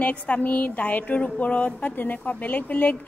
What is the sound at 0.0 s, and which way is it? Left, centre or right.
Speech, left.